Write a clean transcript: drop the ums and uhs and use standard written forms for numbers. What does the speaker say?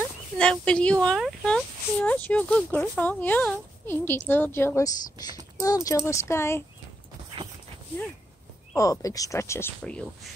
Is that what you are, huh? Yes, you're a good girl. Yeah. Indeed, little jealous guy. Yeah. Oh, big stretches for you.